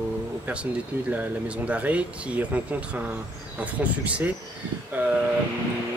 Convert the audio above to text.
Aux personnes détenues de la maison d'arrêt qui rencontre un franc succès.